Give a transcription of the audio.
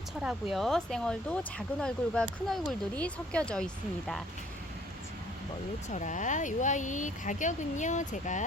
철화고요. 쌩얼도 작은 얼굴과 큰 얼굴들이 섞여져 있습니다. 자, 멀로철화. 이 아이 가격은요, 제가